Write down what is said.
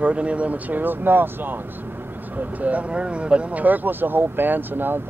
Heard any of their material? No. Songs. But Haven't heard any of their demos. Kirk was the whole band, so now.